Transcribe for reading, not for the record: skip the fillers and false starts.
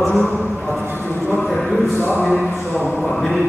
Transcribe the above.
Chu a thusi chung chuan April 2012.